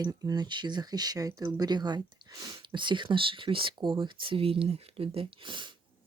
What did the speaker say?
І вночі захищайте, оберігайте усіх наших військових, цивільних людей.